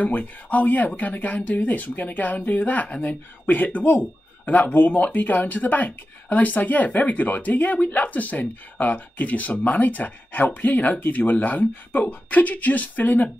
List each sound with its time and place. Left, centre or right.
0.0 s speech: left